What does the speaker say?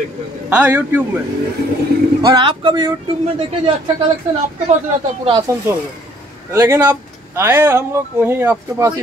हाँ, यूट्यूब में। और आपका भी यूट्यूब में देखे जो अच्छा कलेक्शन आपके पास रहता है पूरा आसनसोल में, लेकिन आप आए हम लोग वहीं आपके पास ही।